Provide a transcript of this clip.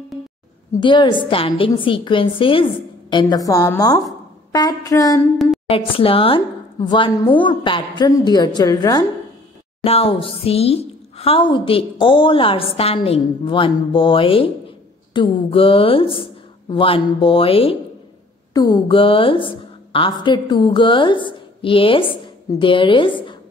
Their standing sequence is in the form of pattern. Let's learn one more pattern, dear children. Now see how they all are standing. One boy, two girls, one boy, two girls. After two girls, yes, there is